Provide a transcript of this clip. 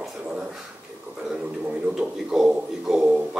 Barcelona, que perde no último minuto, e co.